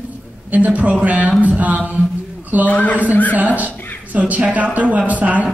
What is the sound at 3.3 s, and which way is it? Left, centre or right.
Speech, right.